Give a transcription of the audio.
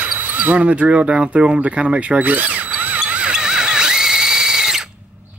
Running the drill down through them to kind of make sure I get.